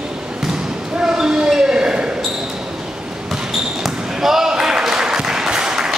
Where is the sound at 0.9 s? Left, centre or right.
Centre.